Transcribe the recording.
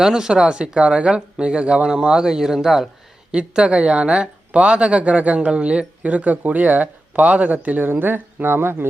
தனுசு ராசிக்காரர்கள் மிக கவனமாக இருந்தால் இத்தகையான பாதக கிரகங்களில் இருக்கக்கூடிய பாதகத்திலிருந்து நாம்.